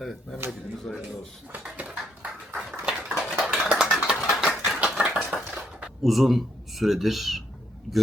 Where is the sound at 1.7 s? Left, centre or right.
Centre.